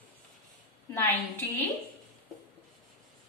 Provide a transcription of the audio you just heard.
90.